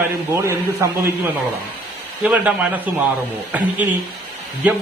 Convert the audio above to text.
വരുമ്പോൾ എന്ത് സംഭവിക്കുമെന്നുള്ളതാണ്. ഇവരുടെ മനസ്സ് മാറുമോ? ഇനി.